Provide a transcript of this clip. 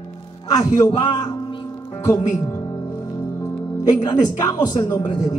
A Jehová conmigo. Engrandezcamos el nombre de Dios.